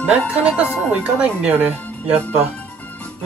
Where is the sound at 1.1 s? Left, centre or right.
Centre.